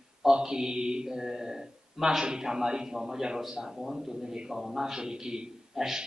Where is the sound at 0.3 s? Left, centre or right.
Centre.